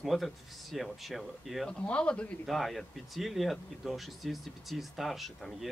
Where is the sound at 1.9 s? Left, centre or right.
Centre.